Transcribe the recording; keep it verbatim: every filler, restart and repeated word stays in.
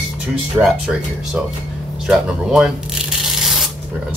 Two straps right here. So strap number one, we're gonna